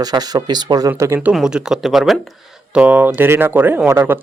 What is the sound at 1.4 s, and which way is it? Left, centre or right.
Speech, centre.